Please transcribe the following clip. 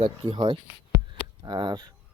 কি হয়। আর।